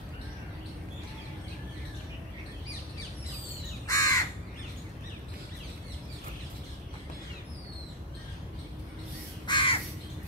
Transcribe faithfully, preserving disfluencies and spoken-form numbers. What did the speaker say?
(no speech)